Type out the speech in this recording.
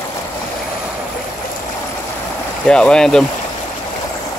Yeah, land him.